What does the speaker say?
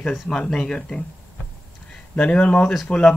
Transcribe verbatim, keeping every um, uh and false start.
इस्तेमाल नहीं करते। The liver mouth is full of।